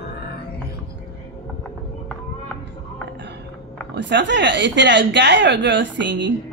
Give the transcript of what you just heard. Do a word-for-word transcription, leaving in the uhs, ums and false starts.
Oh, it sounds like a, is it a guy or a girl singing?